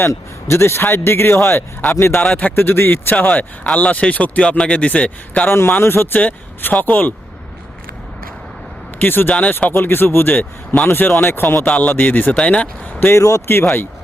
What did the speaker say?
যদি 60 ডিগ্রি হয়, আপনি দাঁড়ায় থাকতে যদি ইচ্ছা হয়, আল্লাহ সেই শক্তিও আপনাকে দিছে। কারণ মানুষ হচ্ছে সকল কিছু জানে, সকল কিছু বুঝে, মানুষের অনেক ক্ষমতা আল্লাহ দিয়ে দিছে, তাই না? তো এই রোদ কি ভাই?